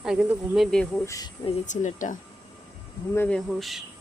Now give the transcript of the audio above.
আর কিন্তু ঘুমে বেহুশ, ওই যে ছেলেটা ঘুমে বেহুশ।